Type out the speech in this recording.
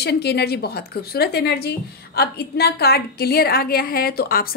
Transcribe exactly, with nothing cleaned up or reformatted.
की एनर्जी बहुत खूबसूरत एनर्जी। अब इतना कार्ड क्लियर आ गया है तो आप।